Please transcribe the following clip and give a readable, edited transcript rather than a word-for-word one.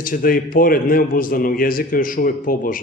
Da je i pored neobuzdanog jezika još uvek pobožan.